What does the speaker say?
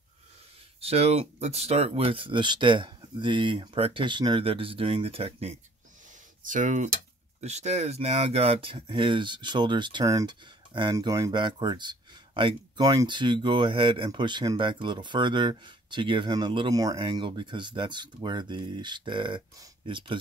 So let's start with the Shite, the practitioner that is doing the technique. So the Shite has now got his shoulders turned and going backwards. I'm going to go ahead and push him back a little further to give him a little more angle because that's where the Shite is positioned.